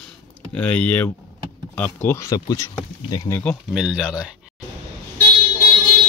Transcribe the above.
ये आपको सब कुछ देखने को मिल जा रहा है।